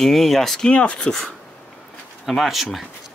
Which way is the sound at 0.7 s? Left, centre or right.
Centre.